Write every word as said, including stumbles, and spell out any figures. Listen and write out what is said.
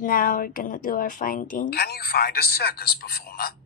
Now we're gonna do our finding. Can you find a circus performer?